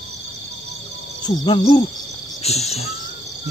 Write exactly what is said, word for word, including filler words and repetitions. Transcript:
Sunan, lur.